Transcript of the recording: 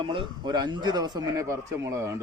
നമ്മൾ ഒരു 5 ദിവസം മുന്നേ പറിച്ച മുളകാണ്.